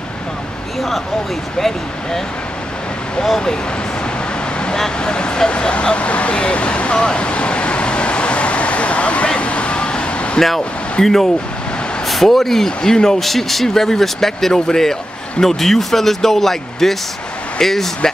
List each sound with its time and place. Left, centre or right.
4.9 s vehicle: left
11.0 s speech: centre
13.2 s speech: centre